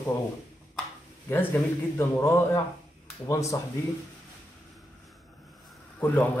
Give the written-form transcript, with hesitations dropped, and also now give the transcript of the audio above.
القعور. جهاز جميل جدا ورائع، وبنصح بيه كل عملاء.